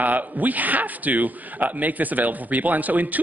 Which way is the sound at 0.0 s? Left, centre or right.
Right.